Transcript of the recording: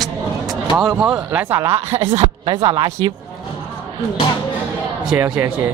พอเหอะพอเหอะไร้สาระไอ้สัตว์ไร้สาระคลิป โอเคโอเคโอเค